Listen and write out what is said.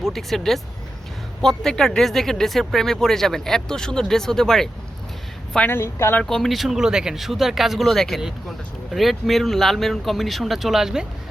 বুটিক্সের ড্রেস। প্রত্যেকটা ড্রেস দেখে ড্রেসের প্রেমে পড়ে যাবেন, এত সুন্দর ড্রেস হতে পারে। ফাইনালি কালার কম্বিনেশনগুলো দেখেন, সুতার কাজগুলো দেখেন, রেড মেরুন লাল মেরুন কম্বিনেশনটা চলে আসবে।